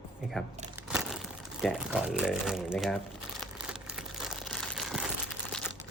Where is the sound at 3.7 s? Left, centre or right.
Centre.